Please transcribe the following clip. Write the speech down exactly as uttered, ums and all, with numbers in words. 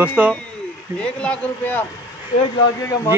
दोस्तों। एक लाख रुपया। एक लाख का।